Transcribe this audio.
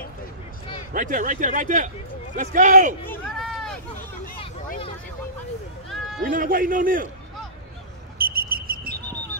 Right there, right there, right there. Let's go. We're not waiting on them.